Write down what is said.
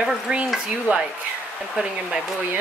Whatever greens you like. I'm putting in my bouillon.